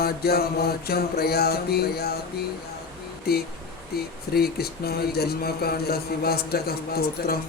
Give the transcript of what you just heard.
మోక్షం ప్రయాతి. శ్రీకృష్ణ జన్మకాండ శివాష్టక స్తోత్రం.